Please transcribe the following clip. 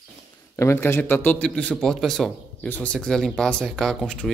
Lembrando que a gente dá todo tipo de suporte, pessoal. Viu? Se você quiser limpar, cercar, construir.